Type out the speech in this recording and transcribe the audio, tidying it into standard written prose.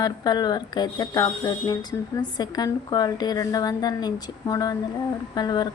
రూపాయల వరకు అయితే టాప్ రేట్ నిలిచింది friends. Second quality 200 నుంచి 350 రూపాయల వరకు.